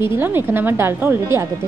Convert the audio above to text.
দিলাম। এখানে আমার ডালটা অলরেডি আগে থেকে।